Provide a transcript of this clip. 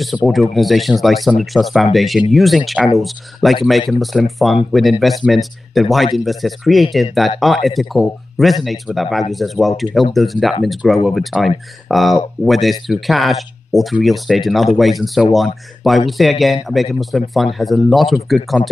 To support organizations like Sunnah Trust Foundation using channels like American Muslim Fund with investments that Wahed Invest has created that are ethical, resonates with our values as well, to help those endowments grow over time, whether it's through cash or through real estate and other ways and so on. But I will say again, American Muslim Fund has a lot of good content.